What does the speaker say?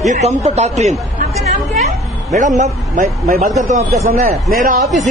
You come to talk to him. आपका नाम क्या है? मैडम, मैं बात करता हूँ आपके सामने। मेरा ऑफिस।